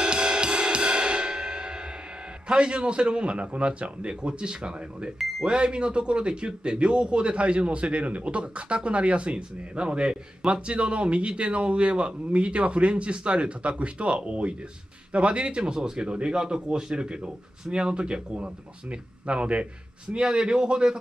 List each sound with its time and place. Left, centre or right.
0.0 s music: right
2.4 s speech: right
20.2 s a man's voice: right